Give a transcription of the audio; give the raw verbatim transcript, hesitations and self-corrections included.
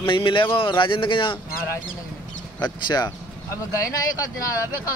नहीं मिलेगा राजेंद्र के यहाँ? हाँ, राजेंद्र के। अच्छा। अब गए ना एक आध दिन, अबे।